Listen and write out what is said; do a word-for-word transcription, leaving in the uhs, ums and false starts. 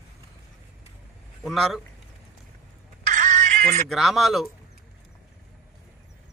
ఉన్నారు. కొన్ని గ్రామాలు.